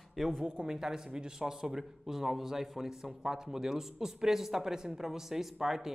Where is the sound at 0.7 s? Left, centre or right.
Centre.